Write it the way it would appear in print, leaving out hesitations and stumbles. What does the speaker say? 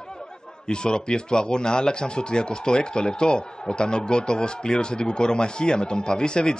Οι ισορροπίες του αγώνα άλλαξαν στο 36ο λεπτό, όταν ο Γκότοβος πλήρωσε την κουκορομαχία με τον Παβίσεβιτς.